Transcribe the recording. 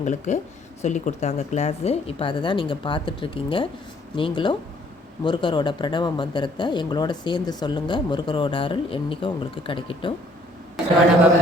எங்களுக்கு சொல்லி கொடுத்தாங்க கிளாஸு. இப்போ அதை தான் நீங்கள் பார்த்துட்ருக்கீங்க. நீங்களும் முருகரோட பிரணவ மந்திரத்தை எங்களோட சேர்ந்து சொல்லுங்கள். முருகரோட அருள் என்றைக்கும் உங்களுக்கு கிடைக்கட்டும்.